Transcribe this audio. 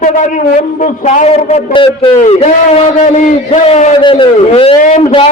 1000 ಜಯವಾಗಲಿ, ಜಯವಾಗಲಿ. ಓಂ.